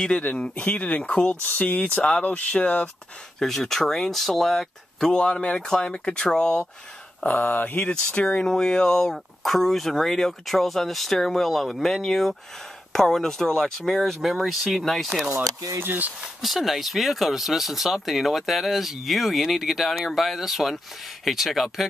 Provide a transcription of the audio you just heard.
Heated and cooled seats, auto shift. There's your terrain select, dual automatic climate control, heated steering wheel, cruise and radio controls on the steering wheel along with menu, power windows, door locks, mirrors, memory seat, nice analog gauges. This is a nice vehicle. It's missing something. You know what that is? You need to get down here and buy this one. Hey, check out